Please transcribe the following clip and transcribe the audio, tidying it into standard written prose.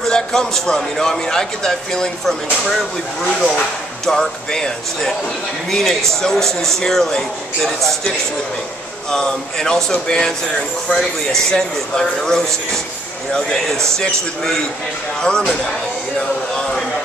Where that comes from, you know, I mean, I get that feeling from incredibly brutal, dark bands that mean it so sincerely that it sticks with me. And also bands that are incredibly ascended, like Neurosis, you know, that it sticks with me permanently, you know.